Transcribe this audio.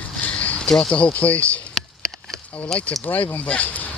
Throughout the whole place. I would like to bribe them, but